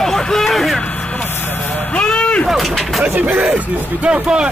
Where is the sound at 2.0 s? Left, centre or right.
Left.